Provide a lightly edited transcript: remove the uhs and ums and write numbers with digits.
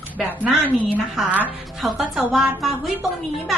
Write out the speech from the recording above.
แบบหน้านี้นะคะเขาก็จะวาดว่าเฮ้ยตรงนี้แบบ